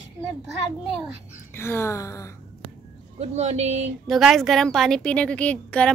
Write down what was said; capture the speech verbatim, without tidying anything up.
मैं भागने वाला। हाँ। Good morning. तो गाइस गर्म पानी पीने, क्योंकि गर्म।